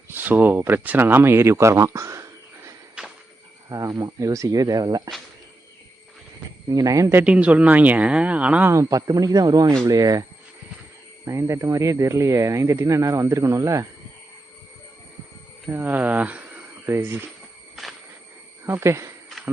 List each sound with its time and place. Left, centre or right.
0.1 s speech: right
3.0 s walk: centre
3.7 s speech: right
6.7 s speech: right
7.3 s speech: centre
8.7 s speech: right
11.3 s speech: right
15.7 s speech: right
16.9 s speech: right
18.6 s speech: right